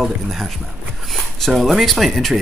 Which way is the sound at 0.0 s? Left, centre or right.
Centre.